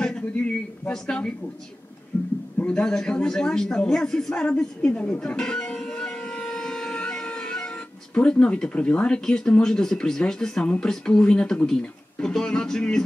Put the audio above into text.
Години в Кремиковци. Продадаха го за 1 долар. Я си свара десетина литра. Според новите правила, ракия ще може да се произвежда само през половината година. По този начин ми.